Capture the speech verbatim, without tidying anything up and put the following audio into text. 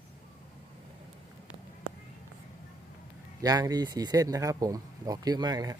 ยางดีสี่เส้นนะครับผมดอกเยอะมากนะฮะ